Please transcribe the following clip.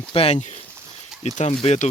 Пень. І там бито.